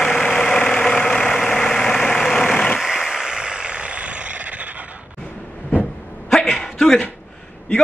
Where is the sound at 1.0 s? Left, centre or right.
Centre.